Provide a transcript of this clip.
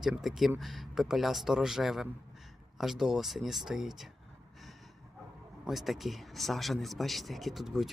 Таким пепелясто-рожевим. Аж до осені стоїть. Ось такий саженець, бачите, які тут будуть.